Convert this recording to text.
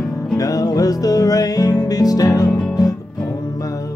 Now as the rain beats down upon my